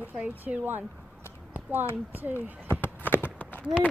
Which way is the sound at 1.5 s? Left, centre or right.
Right.